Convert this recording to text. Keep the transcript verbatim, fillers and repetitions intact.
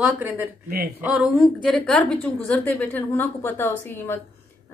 करेंदे और वो जेरे घर विचों गुजरदे बैठे उन्हां को पता उसी।